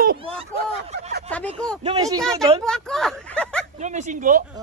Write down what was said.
Takbo ako. Sabi ko, Yung may singko doon? Takbo ako. Yung may singko?